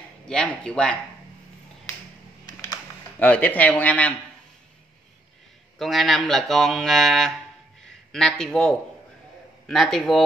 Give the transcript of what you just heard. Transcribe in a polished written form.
Giá 1,3 triệu. Rồi tiếp theo con A5. Con A5 là con Nativo. Nativo.